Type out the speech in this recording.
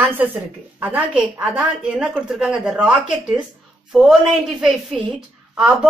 Chances இருக்கு. அதான் என்ன கொடுத்துருக்காங்க, the rocket is 495 feet above.